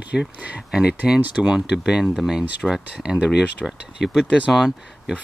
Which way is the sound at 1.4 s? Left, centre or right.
Centre.